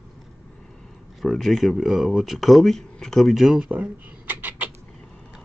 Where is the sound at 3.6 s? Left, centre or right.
Centre.